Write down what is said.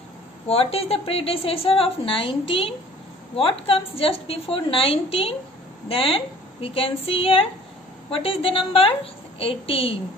What is the predecessor of 19? What comes just before 19? Then we can see here, what is the number? 18.